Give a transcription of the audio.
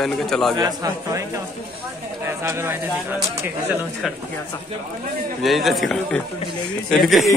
इनके चला गया। यहीं से दिखा इनके।